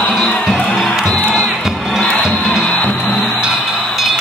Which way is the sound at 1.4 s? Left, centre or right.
Centre.